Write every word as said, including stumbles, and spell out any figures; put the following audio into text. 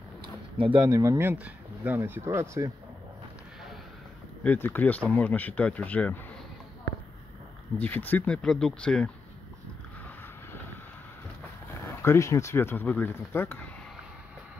На данный момент, в данной ситуации, эти кресла можно считать уже дефицитной продукцией. Коричневый цвет вот выглядит вот так.